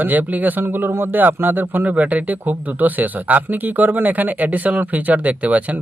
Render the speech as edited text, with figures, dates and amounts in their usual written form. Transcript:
যে অ্যাপ্লিকেশনগুলোর মধ্যে আপনাদের ফোনের ব্যাটারিটি খুব দ্রুত শেষ হয়। আপনি কি করবেন, এখানে অ্যাডিশনাল ফিচার দেখতে পাচ্ছেন,